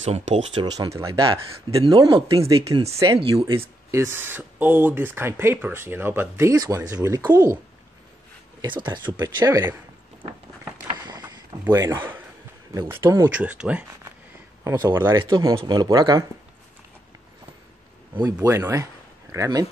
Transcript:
Some poster or something like that. The normal things they can send you is all these kind of papers, but this one is really cool. Esto está súper chévere. Bueno, me gustó mucho esto, ¿eh? Vamos a guardar esto, vamos a ponerlo por acá. Muy bueno, ¿eh? Realmente.